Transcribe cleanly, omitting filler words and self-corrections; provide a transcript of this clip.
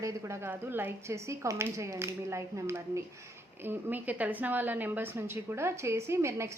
కూడా కాదు, లైక్ చేసి కామెంట్ చేయండి మీ లైక్ నెంబర్ని. మీకు తెలిసిన వాళ్ళ నెంబర్స్ నుంచి కూడా చేసి మీరు నెక్స్ట్.